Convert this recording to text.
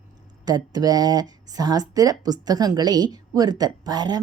தத்துவ சாஸ்திர புஸ்தகங்களை ஒருத்தர்.